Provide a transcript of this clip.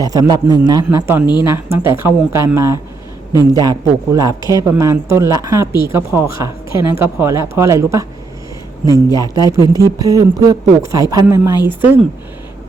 แต่สำหรับหนึ่งนะตอนนี้นะ ตั้งแต่เข้าวงการมา หนึ่งอยากปลูกกุหลาบแค่ประมาณต้นละ5 ปีก็พอค่ะ แค่นั้นก็พอแล้วเพราะอะไรรู้ปะ หนึ่งอยากได้พื้นที่เพิ่มเพื่อปลูกสายพันธุ์ใหม่ๆ ซึ่ง